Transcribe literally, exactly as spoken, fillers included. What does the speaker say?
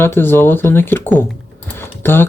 Золото на кірку. Так.